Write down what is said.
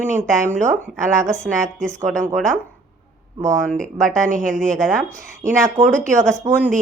Evening టైంలో అలాగ snack తీసుకోవడం కూడా బాగుంది. బఠానీ హెల్దీయే కదా. ఈ నా కొడుక్కి ఒక స్పూన్.